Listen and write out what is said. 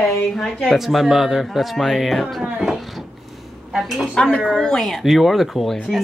Hi, That's my mother. That's my aunt. Happy Easter. I'm the cool aunt. You are the cool aunt.